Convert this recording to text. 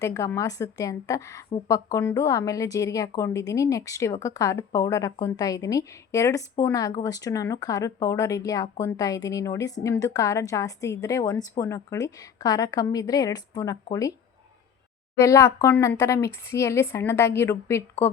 ಘಮಾಸುತ್ತೆ ಅಂತ ಉಪ್ಪು ಹಾಕ್ಕೊಂಡು ಆಮೇಲೆ ಜೀರಿಗೆ ಹಾಕ್ಕೊಂಡಿದ್ದೀನಿ. ನೆಕ್ಸ್ಟ್ ಇವಾಗ ಖಾರದ ಪೌಡರ್ ಹಾಕ್ಕೊತಾ ಇದ್ದೀನಿ. 2 ಸ್ಪೂನ್ ಆಗುವಷ್ಟು ನಾನು ಖಾರದ ಪೌಡರ್ ಇಲ್ಲಿ ಹಾಕ್ಕೊತಾ ಇದ್ದೀನಿ ನೋಡಿ. ನಿಮ್ಮದು ಖಾರ ಜಾಸ್ತಿ ಇದ್ದರೆ 1 ಸ್ಪೂನ್ ಹಾಕ್ಕೊಳ್ಳಿ, ಖಾರ ಕಮ್ಮಿ ಇದ್ದರೆ 2 ಸ್ಪೂನ್ ಹಾಕ್ಕೊಳ್ಳಿ. ಇವೆಲ್ಲ ಹಾಕ್ಕೊಂಡ ನಂತರ ಮಿಕ್ಸಿಯಲ್ಲಿ ಸಣ್ಣದಾಗಿ ರುಬ್ಬಿಟ್ಕೋ.